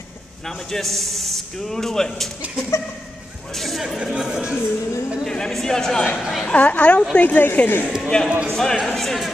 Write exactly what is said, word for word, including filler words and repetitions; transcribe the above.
And I'ma just scoot away. Okay, let me see y'all try. I, I don't think they can. Yeah, Hunter, let me see.